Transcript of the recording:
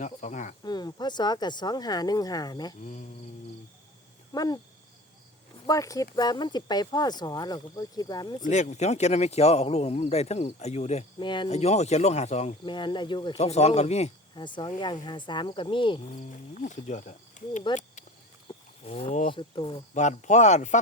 เนาะ25 พ.ศ. ก็2515แหม มันบ่คิดว่ามันสิไป พ.ศ. หรอกก็บ่คิดว่ามันสิ เลขที่เขาเขียนไว้ไม่เขียวออกลูกมันได้ทั้งอายุเด้ แม่น อายุเขาก็เขียนลง52 แม่นอายุก็เขียน 22 ก็มี 52 ย่าง 53 ก็มี สุดยอดอะ มีเบิด โอ้ สุดโต บาดพ่อฟัง